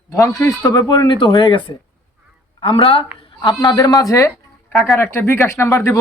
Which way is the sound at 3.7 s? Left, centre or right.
Left.